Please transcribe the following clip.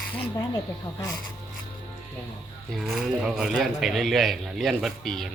นั่นบ้านได้ไปเข้าค่าย ยัง ยังเขาก็เรียนไปเรื่อยๆล่ะเรียนเบิดปี